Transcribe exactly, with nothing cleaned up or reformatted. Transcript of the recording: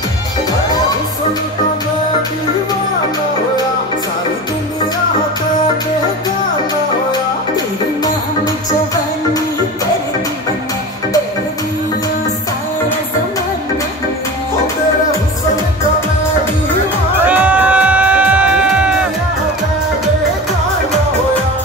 तेरे हुस्न का मैं दीवाना होया, सारी दुनिया ते बेगाना होया। तेरे नाम जवानी कर दी मन्ने, बैरियो सारा जमाना होया। हो तेरे हुस्न का मैं दीवाना होया, सारी दुनिया ते बेगाना होया।